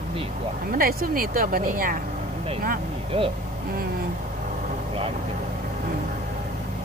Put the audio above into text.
นี่ตัว ให้มันได้ซุมนี้ตัวบัดนี้ย่า มันได้ เนาะ นี่เด้อ อืม ลูกหลานก็ อืม